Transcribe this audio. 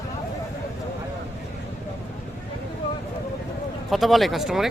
কত বলে কাস্টমারে?